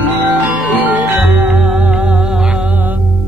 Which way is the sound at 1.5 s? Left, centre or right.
Centre.